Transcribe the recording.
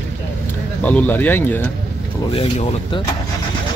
Ballonlar yangi, ballonlar yangi holatda.